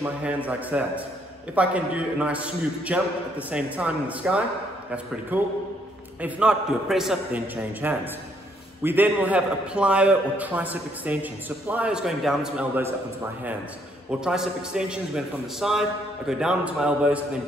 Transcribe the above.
My hands like that. If I can do a nice smooth jump at the same time in the sky, that's pretty cool. If not, do a press up, then change hands. We then will have a plyo or tricep extension. So plyo is going down into my elbows, up into my hands. Or tricep extensions went from the side, I go down into my elbows, and then